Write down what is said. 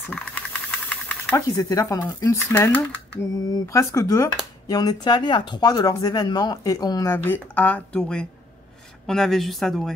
Je crois qu'ils étaient là pendant une semaine ou presque deux. Et on était allés à trois de leurs événements et on avait adoré. On avait juste adoré.